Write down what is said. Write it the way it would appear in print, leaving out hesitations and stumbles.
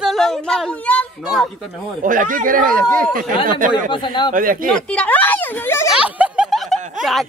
Lo malo. No, aquí está mejor. O de aquí querés, de aquí. Dale, no pasa nada. O de aquí. No, tira. ¡Ay, ay, ay, ay!